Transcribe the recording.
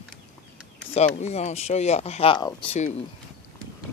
So we're going to show y'all how to.